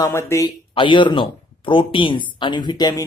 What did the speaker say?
मध्ये iron, proteins आणि vitamin.